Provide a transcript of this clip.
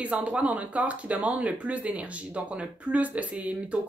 Les endroits dans notre corps qui demandent le plus d'énergie. Donc, on a plus de ces mitochondries.